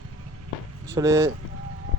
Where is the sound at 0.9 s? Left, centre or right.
Centre.